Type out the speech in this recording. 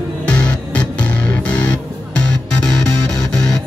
(no speech)